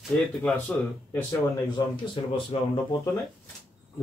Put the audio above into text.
8th class SA1 ఎగ్జామ్కి సిలబస్గా ఉండబోతున్నాయి.